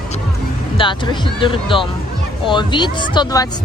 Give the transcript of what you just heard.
Да, трохи дурдом. О, від 120.